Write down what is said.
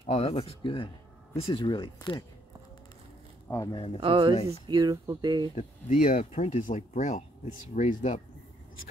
Oh, that looks good. This is really thick. Oh man, this looks nice. This is beautiful, babe. The print is like Braille. It's raised up. It's